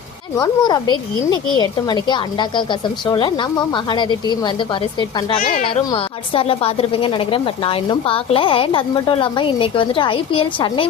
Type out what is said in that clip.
And one more update, இன்னைக்கு 8 மணிக்கு அண்டாக்கா கசம் ஷோவில் நம்ம மகாநதி டீம் வந்து பார்ட்டிசிபேட் பண்ணுறாங்க. எல்லாரும் ஹாட் ஸ்டாரில் பார்த்துருப்பீங்கன்னு நினைக்கிறேன். பட் நான் இன்னும் பார்க்கல. அண்ட் அது மட்டும் இல்லாமல் இன்னைக்கு வந்துட்டு ஐபிஎல் சென்னை.